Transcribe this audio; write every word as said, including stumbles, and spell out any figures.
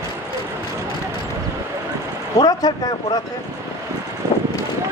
보라트 할까요? 보라트?